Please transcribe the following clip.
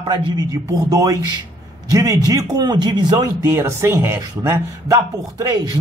Para dividir por 2, dividir com divisão inteira, sem resto, né? Dá por 3?